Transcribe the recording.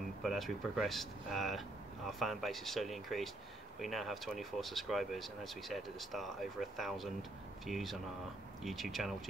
But as we progressed, our fan base has slowly increased. We now have 24 subscribers, and as we said at the start, over 1,000 views on our YouTube channel, which